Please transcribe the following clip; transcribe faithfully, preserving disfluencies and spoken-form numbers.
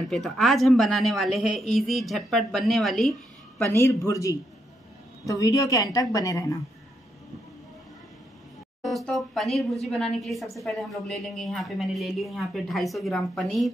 पे। तो आज हम बनाने वाले हैं इजी झटपट बनने वाली पनीर भुर्जी। तो वीडियो के एंड तक बने रहना। दोस्तों पनीर भुर्जी बनाने के लिए सबसे पहले हम लोग ले लेंगे, यहाँ पे मैंने ले ली हूँ यहाँ पे ढाई सौ ग्राम पनीर।